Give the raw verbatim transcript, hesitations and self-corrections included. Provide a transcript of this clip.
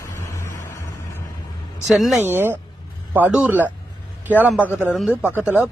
சென்னை படூரில் கேளம்பாக்கத்துல இருந்து பக்கத்தில்.